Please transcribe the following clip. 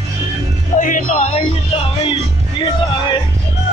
เฮียต่อเฮียต่อเฮียต่อ